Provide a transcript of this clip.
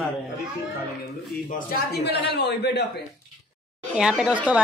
अभी फिर खा लेंगे हम लोग। ये बासमती है का? यहाँ पे दोस्तों।